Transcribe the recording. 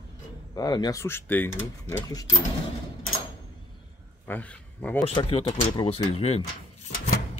Cara, me assustei, viu? Me assustei. Mas vou mostrar aqui outra coisa pra vocês verem.